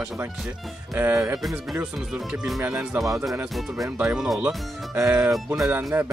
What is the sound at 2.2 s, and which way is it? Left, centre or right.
Music, centre.